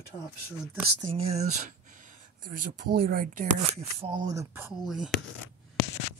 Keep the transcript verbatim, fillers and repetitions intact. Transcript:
Top. So this thing is, there's a pulley right there. If you follow the pulley,